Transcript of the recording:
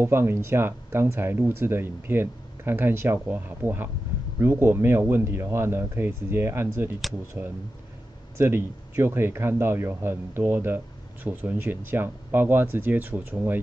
播放一下刚才录制的影片，看看效果好不好。如果没有问题的话呢，可以直接按这里储存，这里就可以看到有很多的储存选项，包括直接储存为。